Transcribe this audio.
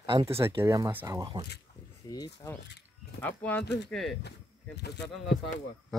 Antes aquí había más agua, Juan. Sí, estaba. Ah, pues antes que empezaran las aguas.